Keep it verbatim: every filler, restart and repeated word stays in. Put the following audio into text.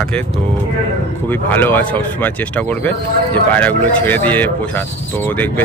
থাকে তো খুবই ভালো হয়। সবসময় চেষ্টা করবে যে পায়রাগুলো ছেড়ে দিয়ে পোষার, তো দেখবে।